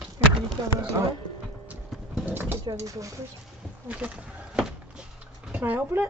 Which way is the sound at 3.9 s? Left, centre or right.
Centre.